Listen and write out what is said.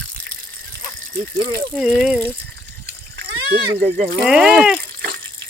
কি রে? কি বুঝাইছে? হ্যাঁ।